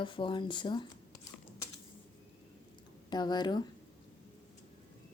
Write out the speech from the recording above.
Wands, Tower.